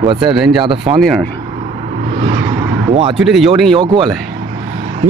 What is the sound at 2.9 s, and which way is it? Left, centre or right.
Speech, right.